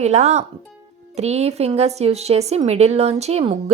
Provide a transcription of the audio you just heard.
ఇలా 3 fingers use చేసి మిడిల్లోంచి ముగ్గు.